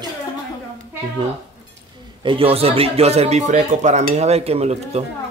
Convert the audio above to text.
Yo serví fresco para mí, a ver qué me lo quitó.